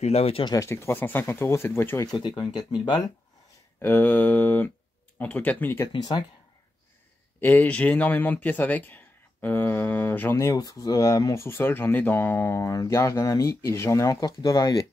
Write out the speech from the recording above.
La voiture, je l'ai acheté que 350 euros. Cette voiture est cotée quand même 4000 balles. Entre 4000 et 4005. Et j'ai énormément de pièces avec. J'en ai à mon sous-sol, j'en ai dans le garage d'un ami et j'en ai encore qui doivent arriver.